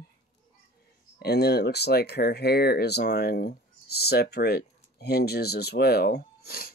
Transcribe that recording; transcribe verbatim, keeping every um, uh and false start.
And then it looks like her hair is on separate hinges as well.